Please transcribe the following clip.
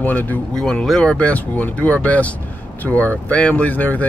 Want to do. We want to live our best. We want to do our best to our families and everything.